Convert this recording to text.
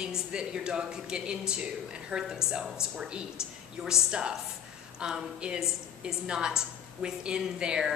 Things that your dog could get into and hurt themselves or eat your stuff is not within their.